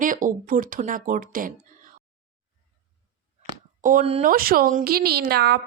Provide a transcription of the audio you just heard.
অভ্যর্থনা করতেন। অন্য সঙ্গিনী না।